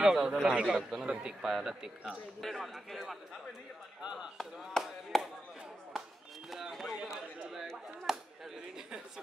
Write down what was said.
प्रतीक, प्रतीक, हा.